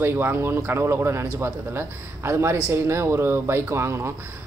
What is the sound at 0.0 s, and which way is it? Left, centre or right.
Speech, right.